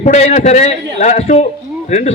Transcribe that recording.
ఎప్పుడైనా సరే లాస్ట్ 2.